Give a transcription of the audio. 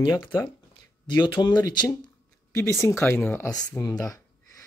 Amonyak da diatomlar için bir besin kaynağı aslında.